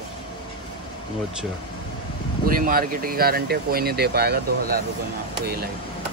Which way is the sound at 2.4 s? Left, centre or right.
Right.